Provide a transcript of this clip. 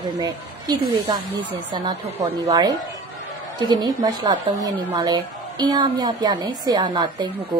ပေမဲ့ ပြည်သူတွေက နေ့စဉ်ဆန္ဒထုတ်ဖော်နေပါတယ်။ ဒီကနေ့ မတ်လ3ရက်နေ့မှာလဲ အင်အားအများပြားနဲ့ စစ်အာဏာသိမ်းမှုကို